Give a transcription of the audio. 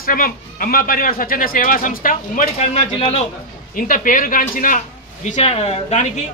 ఆశ్రమం అమ్మ పరివార స్వచ్ఛంద సేవా సంస్థ ఉమ్మడి కరీంనగర్ జిల్లాలో ఇంత పేరుగాంచిన దానికి.